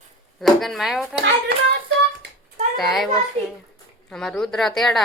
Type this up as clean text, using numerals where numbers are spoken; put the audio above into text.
લગ્નમાં આવ્યો હતો ને તે આવ્યો છે. અમારા રુદ્ર તેડા.